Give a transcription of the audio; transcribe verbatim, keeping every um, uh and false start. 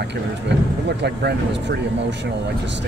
But it looked like Brendan was pretty emotional, like just.